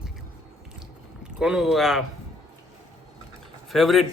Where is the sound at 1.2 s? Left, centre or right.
Centre.